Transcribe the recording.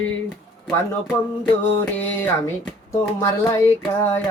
প্রাণ বন্ধু রে, আমি তোমার লাইগা।